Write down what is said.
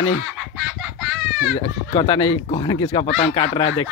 नहीं पता नहीं कौन किसका पतंग काट रहा है। देखिए।